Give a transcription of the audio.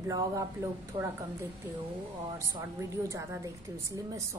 Blog आप लोग थोड़ा कम देखते हो और शॉर्ट वीडियो ज़्यादा देखते हो, इसलिए मैं।